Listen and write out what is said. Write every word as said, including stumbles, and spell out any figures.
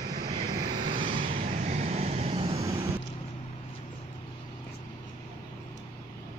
(no speech)